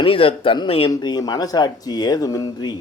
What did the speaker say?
மனித தன்மையின்றி மனசாட்சி ஏதுமின்றி.